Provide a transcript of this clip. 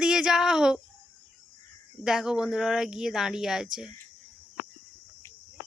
দিয়ে যাওয়া হোক। দেখো বন্ধুরা, ওরা গিয়ে দাঁড়িয়ে আছে।